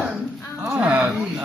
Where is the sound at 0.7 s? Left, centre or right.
Right.